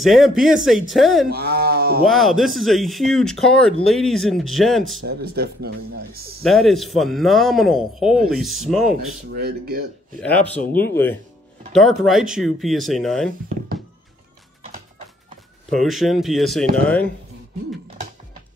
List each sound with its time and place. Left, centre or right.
0.0 s speech: centre
1.6 s a sound: right
2.0 s speech: centre
5.0 s speech: right
6.4 s speech: centre
9.3 s speech: right
10.6 s speech: left
10.9 s speech: centre
15.7 s speech: centre